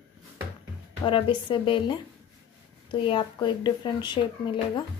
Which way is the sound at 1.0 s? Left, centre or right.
Centre.